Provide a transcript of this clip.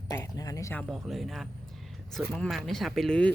8นะคะนิชาบอกเลยนะคะ สวยมากๆนิชาไปรื้อ